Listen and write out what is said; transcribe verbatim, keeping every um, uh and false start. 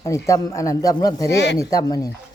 อันนี้ตำอันนั้นตำรวมทะเลอันนี้ตำอันนี้